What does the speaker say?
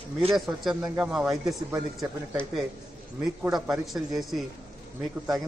మీరే స్వచ్ఛందంగా మా వైద్య సిబ్బందికి చెప్పినట్టయితే మీకు కూడా పరీక్షలు చేసి మీకు తగిన.